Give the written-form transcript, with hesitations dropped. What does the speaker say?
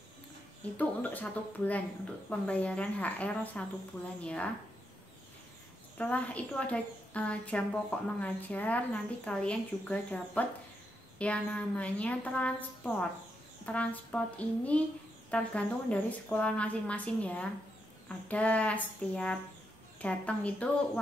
Itu untuk satu bulan, untuk pembayaran HR satu bulan ya. Setelah itu ada jam pokok mengajar, nanti kalian juga dapat yang namanya transport. Transport ini tergantung dari sekolah masing-masing ya. Ada setiap datang itu.